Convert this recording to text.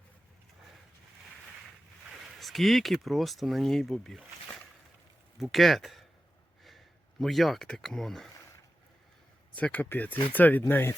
Скільки просто на ній бобів. Букет. Ну як так можна? Це капець. І оце від неї.